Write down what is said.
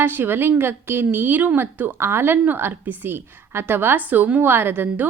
ಶಿವಲಿಂಗಕ್ಕೆ ನೀರು ಮತ್ತು ಹಾಲನ್ನು ಅರ್ಪಿಸಿ ಅಥವಾ ಸೋಮವಾರದಂದು.